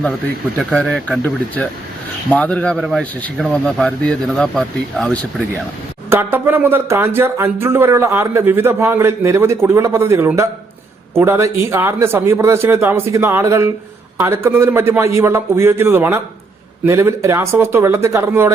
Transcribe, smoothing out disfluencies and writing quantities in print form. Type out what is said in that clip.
നടത്തി കുറ്റക്കാരെ കണ്ടുപിടിച്ച് മാതൃകാപരമായി ശിക്ഷിക്കണമെന്ന് ഭാരതീയ ജനതാ പാർട്ടി ആവശ്യപ്പെടുകയാണ്. കട്ടപ്പന മുതൽ കാഞ്ചിയാർ അഞ്ചുരുളി വരെയുള്ള ആറിന്റെ വിവിധ ഭാഗങ്ങളിൽ നിരവധി കുടിവെള്ള പദ്ധതികളുണ്ട്. കൂടാതെ ഈ ആറിന്റെ സമീപപ്രദേശങ്ങളിൽ താമസിക്കുന്ന ആളുകൾ അലക്കുന്നതിനും മറ്റുമായി ഈ വെള്ളം ഉപയോഗിക്കുന്നതുമാണ്. നിലവിൽ രാസവസ്തു വെള്ളത്തിൽ കലർന്നതോടെ.